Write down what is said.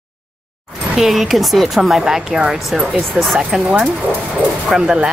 Here you can see it from my backyard. So it's the second one from the left.